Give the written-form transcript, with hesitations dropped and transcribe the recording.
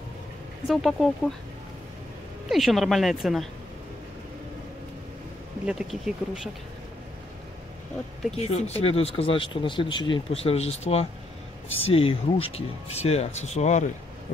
За упаковку. Это еще нормальная цена для таких игрушек. Вот такие Еще следует сказать, что на следующий день после Рождества все игрушки, все аксессуары.